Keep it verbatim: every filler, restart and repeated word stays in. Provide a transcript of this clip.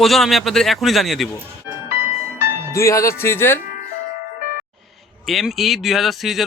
ওজন আমি আপনাদের এখনই জানিয়ে দিব। দুই হাজার সিরিজের এম ই দুই হাজার সিরিজের।